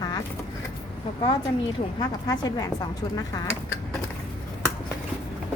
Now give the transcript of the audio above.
แล้วก็จะมีถุงผ้ากับผ้าเช็ดแหวน 2 ชุดนะคะ